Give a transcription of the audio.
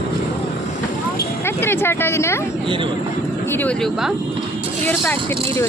എത്ര ചേട്ടാ ഇതിന്? 20 രൂപ. ഈ ഒരു പാക്കറ്റിന് 20.